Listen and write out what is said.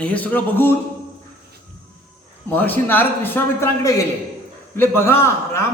हे सगळं बघून महर्षी नारद विश्वामित्रांकडे गेले. म्हणजे बघा, राम.